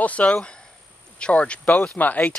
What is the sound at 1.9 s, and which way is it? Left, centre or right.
Speech, left.